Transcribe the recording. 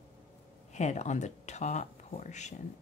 Head on the top portion.